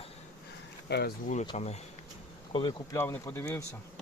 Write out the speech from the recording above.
З вуликами. Коли купляв, не подивився.